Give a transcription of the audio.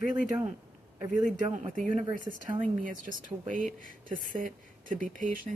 Really don't. I really don't. What the universe is telling me is just to wait, to sit, to be patient.